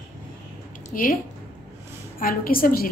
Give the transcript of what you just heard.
ये आलू की सब्जी।